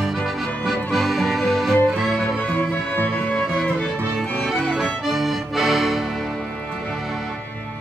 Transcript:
(no speech)